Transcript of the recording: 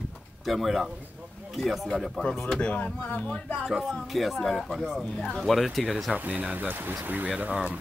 Tell me that. Chaos is the Problem there. Trust me, chaos is the One of the things that is happening is that we had